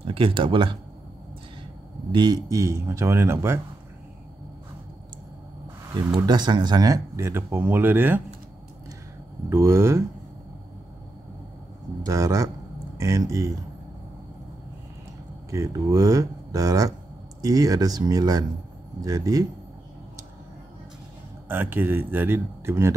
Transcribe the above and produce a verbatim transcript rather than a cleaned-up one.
Okey, tak apalah. D E macam mana nak buat? Okey, mudah sangat-sangat. Dia ada formula dia. dua darab N E. Okey, dua darab E ada sembilan. Jadi okey, jadi dia punya